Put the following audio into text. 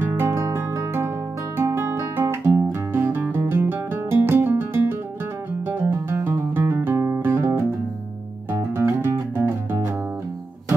(no speech)